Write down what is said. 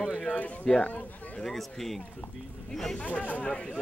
Yeah. I think it's peeing.